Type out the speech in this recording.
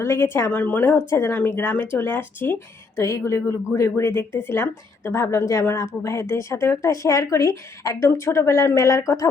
লেগেছে, আমার মনে হচ্ছে যেন আমি গ্রামে চলে আসছি। তো এগুলো ঘুরে ঘুরে দেখতেছিলাম। তো ভাবলাম যে আমার আপু ভাইদের সাথেও একটা শেয়ার করি, একদম ছোটোবেলার মেলার কথা।